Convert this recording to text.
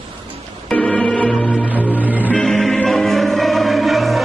(no speech)